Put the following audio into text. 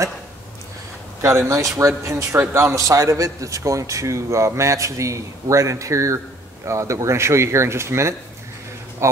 Got a nice red pinstripe down the side of it that's going to match the red interior that we're going to show you here in just a minute.